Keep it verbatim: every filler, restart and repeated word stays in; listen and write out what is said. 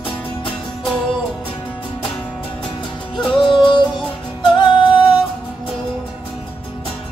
Oh, oh, oh, oh.